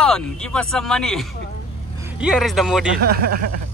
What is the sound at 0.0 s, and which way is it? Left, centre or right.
Speech, centre.